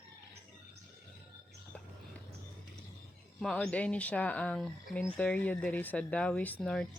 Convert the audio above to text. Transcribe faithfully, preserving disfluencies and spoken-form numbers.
Mao diay ni siya ang menteryo diri sa Dawis North.